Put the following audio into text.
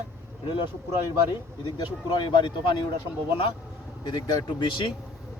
এটা হলো শুক্র আলীর বাড়ি। এদিক দিয়ে শুক্র আলীর বাড়ি তো পানি ওঠার সম্ভাবনা এদিক দিয়ে একটু বেশি।